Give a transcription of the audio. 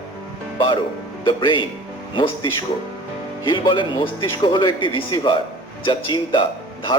12, the brain, মস্তিষ্ক। Hill বলেন, মস্তিষ্ক হলো একটি রিসিভার যা চিন্তা, ধারণা।